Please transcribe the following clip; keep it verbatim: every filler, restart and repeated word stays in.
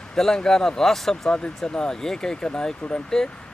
తెలంగాణ రాష్ట్రం సాధించిన ఏకైక నాయకుడు అంటే.